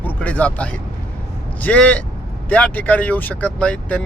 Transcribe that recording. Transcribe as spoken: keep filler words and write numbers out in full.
जात आहेत. जे त्या ठिकाणी येऊ शकत नाहीत त्यांनी.